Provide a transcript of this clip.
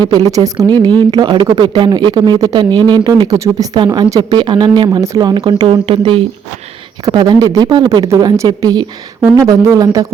పెళ్లి చేసుకుని నీ ఇంట్లో అడుగు పెట్టాను, ఇక మీదట నేనేంటో నీకు చూపిస్తాను అని చెప్పి అనన్య మనసులో అనుకుంటూ ఉంటుంది. ఇక పదండి దీపాలు పెడుదురు అని చెప్పి ఉన్న బంధువులంతా.